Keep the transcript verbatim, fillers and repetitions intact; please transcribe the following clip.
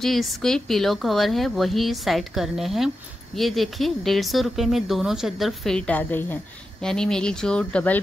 जी इसके pillow cover है वही सेट करने हैं। ये देखिए डेढ़ सौ रुपये में दोनों चादर फिट आ गई है, यानी मेरी जो डबल।